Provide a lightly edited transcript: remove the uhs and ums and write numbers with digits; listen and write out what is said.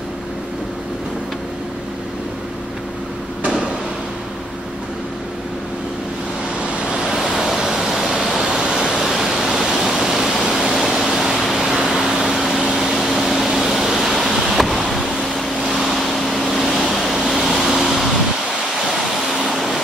(no speech)